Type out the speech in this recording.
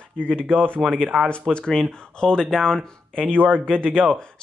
You're good to go. If you want to get out of split screen, hold it down, and you are good to go.